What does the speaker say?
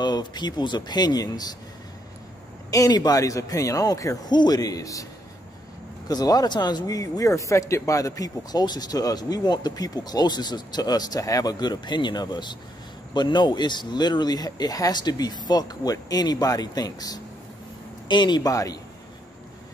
Of people's opinions, anybody's opinion, I don't care who it is. Because a lot of times we are affected by the people closest to us. We want the people closest to us to have a good opinion of us. But no, it's literally, it has to be fuck what anybody thinks. Anybody.